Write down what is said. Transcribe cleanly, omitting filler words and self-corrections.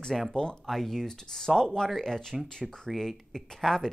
Example, I used saltwater etching to create a cavity.